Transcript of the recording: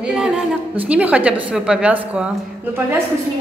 Ну сними хотя бы свою повязку, а. Ну повязку сниму.